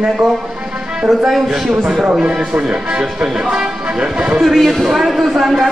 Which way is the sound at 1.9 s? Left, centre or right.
Centre.